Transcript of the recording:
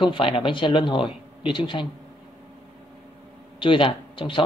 Không phải là bánh xe luân hồi đưa chúng sanh trôi dạt trong sáu.